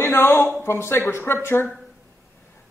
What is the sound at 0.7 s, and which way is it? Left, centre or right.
Speech, left.